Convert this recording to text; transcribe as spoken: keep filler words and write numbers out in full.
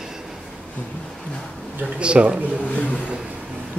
So.